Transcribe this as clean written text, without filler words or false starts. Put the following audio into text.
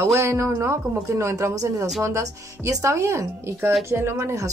Bueno, ¿no? Como que no entramos en esas ondas y está bien, y cada quien lo maneja.